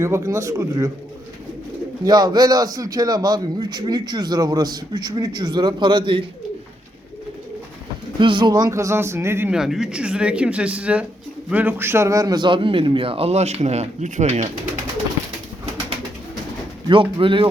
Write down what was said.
Bakın nasıl kuduruyor. Ya velhasıl kelam abim, 3300 lira burası. 3300 lira para değil. Hızlı olan kazansın, ne diyeyim yani. 300 liraya kimse size böyle kuşlar vermez abim benim ya. Allah aşkına ya. Lütfen ya. Yok böyle yok.